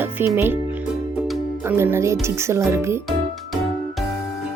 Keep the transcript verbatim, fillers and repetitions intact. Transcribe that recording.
Female. அங்கே நிறைய six எல்லாம் இருக்குது.